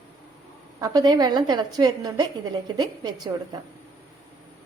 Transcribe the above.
അപ്പോൾ ഇതേ വെള്ളം തിളച്ച് വരുന്നുണ്ട്. ഇതിലേക്കിത് വെച്ച് കൊടുക്കാം.